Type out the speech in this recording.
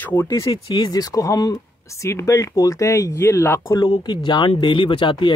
छोटी सी चीज़ जिसको हम सीट बेल्ट बोलते हैं, ये लाखों लोगों की जान डेली बचाती है।